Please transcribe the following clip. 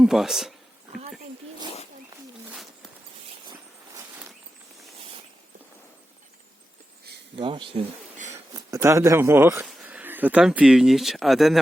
Компас. Ага, там північ, там північ. Да, всі. А там, де мох, то там північ, а де не.